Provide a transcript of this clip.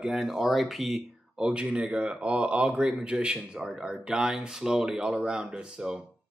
Again, RIP OG Nigga. All great magicians are dying slowly all around us. So.